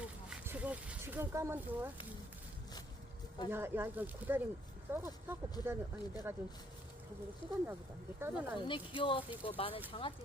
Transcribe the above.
지금 까면 좋아. 야, 이건 고다리 썩고 고다리, 아니, 내가 좀 저기를 찍었나 보다. 이게 따로 놔야 언니 귀여워서 이거 마늘 장아찌.